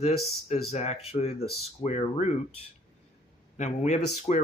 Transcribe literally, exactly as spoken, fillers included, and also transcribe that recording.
This is actually the square root. Now, when we have a square